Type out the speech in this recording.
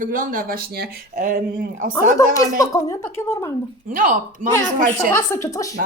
Wygląda właśnie osada. Ale takie spokojnie, takie normalne. No, mamy, Nie jakieś słuchajcie, szałasy czy coś.